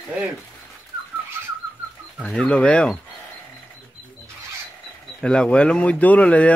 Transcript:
Así lo veo. El abuelo muy duro le dieron.